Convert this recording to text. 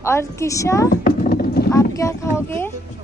और किशा, आप क्या खाओगे?